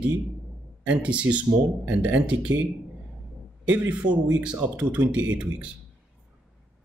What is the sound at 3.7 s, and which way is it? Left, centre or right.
Speech, right.